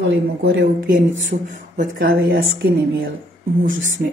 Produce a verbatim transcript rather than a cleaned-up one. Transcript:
Volimo gore u pjenicu od kave, ja skinem jer mužu sme.